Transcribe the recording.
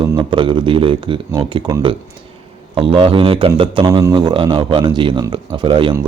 പ്രകൃതിയിലേക്ക് നോക്കിക്കൊണ്ട് അള്ളാഹുവിനെ കണ്ടെത്തണമെന്ന് ഖുർആൻ ആഹ്വാനം ചെയ്യുന്നുണ്ട്. അഫലാ.